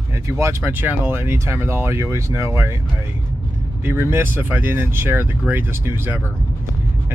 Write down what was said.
And if you watch my channel anytime at all, you always know I be remiss if I didn't share the greatest news ever.